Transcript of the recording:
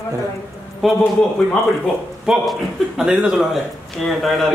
போ போ போ போய் மாப்படி போ போ. அந்த இதில் சொல்லுவாங்களே.